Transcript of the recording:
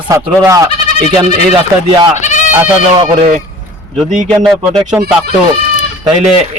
ছাত্ররা এখান এই রাস্তা দিয়া আসা যাওয়া করে, যদি এখানে প্রোটেকশন থাকতো তাইলে।